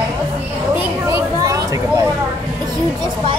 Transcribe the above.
Big, big bite. Take a bite. The hugest bite.